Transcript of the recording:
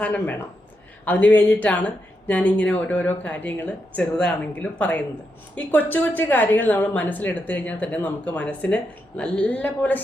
വേണം. അതിനു വേണ്ടിയിട്ടാണ് ഞാനിങ്ങനെ ഓരോരോ കാര്യങ്ങൾ ചെറുതാണെങ്കിലും പറയുന്നത്. ഈ കൊച്ചു കൊച്ചു കാര്യങ്ങൾ നമ്മൾ മനസ്സിലെടുത്തു കഴിഞ്ഞാൽ തന്നെ നമുക്ക് മനസ്സിന് നല്ലപോലെ.